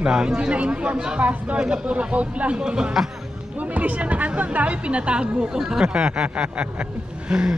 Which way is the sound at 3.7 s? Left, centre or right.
Right.